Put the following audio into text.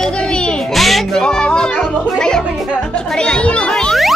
これがいい。